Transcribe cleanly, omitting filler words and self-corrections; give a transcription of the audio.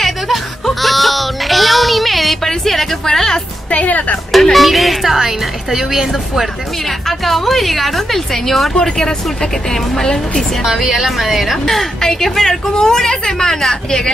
Esto está Oh, no. Es la 1:30 y pareciera que fueran las 6 de la tarde. Miren esta vaina, está lloviendo fuerte. Mira, acabamos de llegar donde el señor porque resulta que tenemos malas noticias. Había la madera. Hay que esperar como una semana. Llega.